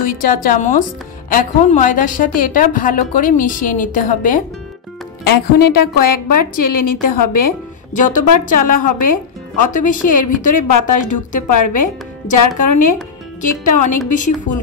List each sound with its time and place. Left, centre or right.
0.1 s a woman's voice: left
5.2 s a woman's voice: left